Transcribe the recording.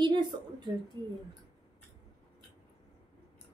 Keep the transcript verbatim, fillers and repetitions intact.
Skin is so dirty.